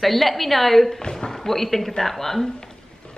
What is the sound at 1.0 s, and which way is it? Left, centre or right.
Speech, left.